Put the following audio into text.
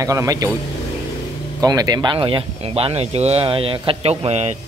Con là máy chuỗi. Con này thì em bán rồi nha, bán này chưa khách chốt mà.